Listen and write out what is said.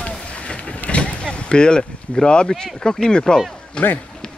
Pele, Grabić, a kako njime je pravo? Ne.